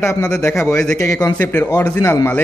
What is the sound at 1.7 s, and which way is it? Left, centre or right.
Speech, left.